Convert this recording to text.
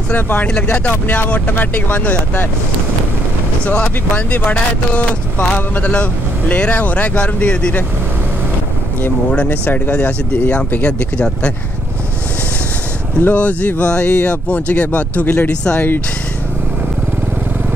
में पानी लग जाए तो अपने आप ऑटोमेटिक बंद हो जाता है। सो अभी बंद ही पड़ा है तो मतलब ले रहा है, हो रहा है गर्म धीरे धीरे। ये मोड़ है इस साइड का, जैसे यहाँ पे क्या दिख जाता है। लो जी भाई अब पहुँच गए बाथू की लड़ी साइड।